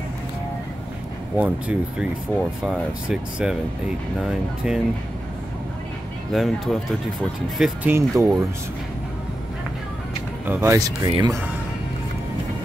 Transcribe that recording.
1, 2, 3, 4, 5, 6, 7, 8, 9, 10, 11, 12, 13, 14, 15 doors of ice cream.